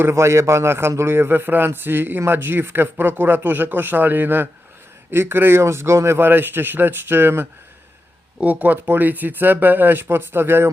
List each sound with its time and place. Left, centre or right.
0.0 s a man's voice: right
8.4 s a man's voice: right